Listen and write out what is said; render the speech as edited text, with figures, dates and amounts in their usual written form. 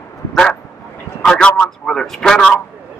That our governments, whether it's federal,